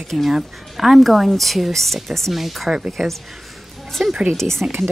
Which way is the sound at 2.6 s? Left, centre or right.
Centre.